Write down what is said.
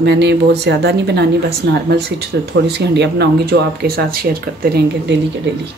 मैंने बहुत ज़्यादा नहीं बनानी, बस नॉर्मल सी थोड़ी सी हंडिया बनाऊंगी जो आपके साथ शेयर करते रहेंगे डेली के डेली।